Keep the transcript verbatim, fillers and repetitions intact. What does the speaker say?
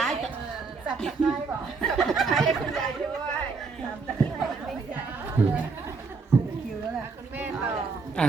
สับตะไคร้บอก ให้คุณยายด้วย คิวแล้วแหละ คุณแม่ต่อ